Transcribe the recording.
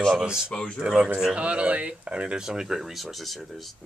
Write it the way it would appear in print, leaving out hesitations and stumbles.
Love us. Exposure. They love it here. Totally. Yeah. I mean, there's so many great resources here. There's